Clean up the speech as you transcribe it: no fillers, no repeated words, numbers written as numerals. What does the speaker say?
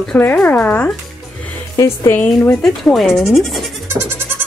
Clara is staying with the twins.